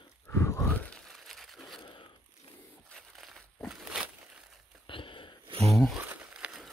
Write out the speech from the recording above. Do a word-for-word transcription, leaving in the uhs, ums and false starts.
Фух. О.